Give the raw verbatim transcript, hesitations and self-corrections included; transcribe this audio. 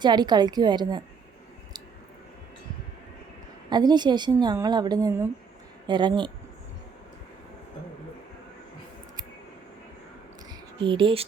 ചാടി കളിക്കുമായിരുന്നു. അതിനുശേഷം ഞങ്ങൾ അവിടെ നിന്നും ഇറങ്ങി. വീഡിയോ.